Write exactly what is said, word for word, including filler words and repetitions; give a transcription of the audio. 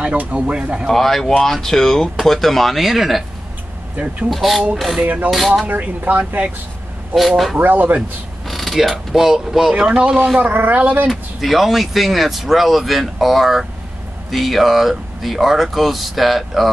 I don't know where the hell. I want to put them on the internet. They're too old and they are no longer in context or relevant. Yeah, well, well. They are no longer relevant. The only thing that's relevant are the uh, the articles that. Uh,